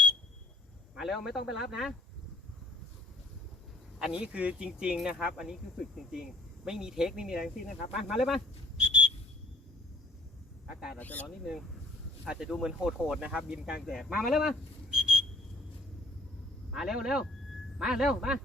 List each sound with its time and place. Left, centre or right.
0.9 s speech: centre
3.9 s speech: centre
8.8 s whistle: centre
10.7 s a sound: centre
10.9 s speech: left
12.2 s speech: centre
13.8 s speech: centre
14.3 s a sound: centre
16.7 s speech: centre